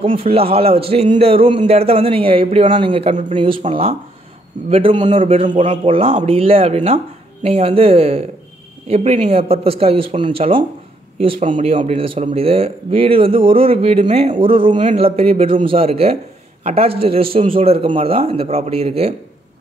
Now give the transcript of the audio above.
ஃபுல்லாக ஹாலாக வச்சுட்டு இந்த ரூம், இந்த இடத்த வந்து நீங்கள் எப்படி வேணால் நீங்கள் கன்வெர்ட் பண்ணி யூஸ் பண்ணலாம். பெட்ரூம் இன்னொரு பெட்ரூம் போனாலும் போடலாம். அப்படி இல்லை அப்படின்னா நீங்கள் வந்து எப்படி நீங்கள் பர்பஸ்க்காக யூஸ் பண்ண நினச்சாலும் யூஸ் பண்ண முடியும் அப்படின்றத சொல்ல முடியுது. வீடு வந்து ஒரு ஒரு வீடுமே ஒரு ரூமுமே நல்லா பெரிய பெட்ரூம்ஸாக இருக்குது. அட்டாச்சு ரெஸ்ட் ரூம்ஸோடு இருக்க மாதிரி தான் இந்த ப்ராப்பர்ட்டி இருக்குது.